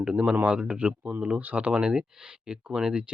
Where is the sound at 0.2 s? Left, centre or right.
Right.